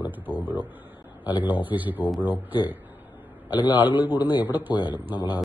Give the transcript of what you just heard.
പോകുമ്പോഴോ അല്ലെങ്കിൽ ഓഫീസിൽ പോകുമ്പോഴോ ഒക്കെ, അല്ലെങ്കിൽ ആളുകൾ കൂടുന്ന എവിടെ പോയാലും നമ്മൾ ആ